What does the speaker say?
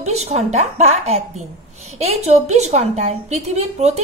24 ঘন্টা বা একদিন। এই 24 ঘন্টায় পৃথিবীর প্রতি